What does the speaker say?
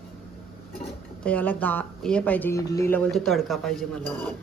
तर याला हे पाहिजे, इडलीला बोलते तडका पाहिजे मला.